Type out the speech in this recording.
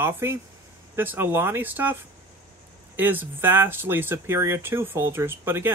Coffee, this Alani stuff is vastly superior to Folgers, but again,